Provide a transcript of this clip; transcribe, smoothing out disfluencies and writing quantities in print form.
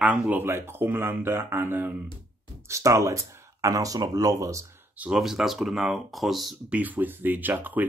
angle of like Homelander and Starlight are now sort of lovers. So obviously that's going to now cause beef with the Jack Quaid.